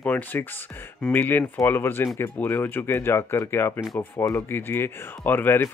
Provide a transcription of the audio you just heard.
3.6 million followers इनके पूरे हो चुके हैं। जा कर के आप इनको फॉलो कीजिए और वेरीफाई।